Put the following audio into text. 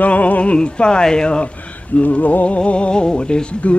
On fire. Lord is good.